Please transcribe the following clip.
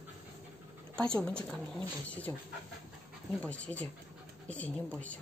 Пойдем, иди ко мне, не бойся, идем. Не бойся, иди. Иди, не бойся.